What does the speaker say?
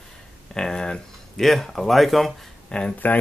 And yeah, I like them. And thanks.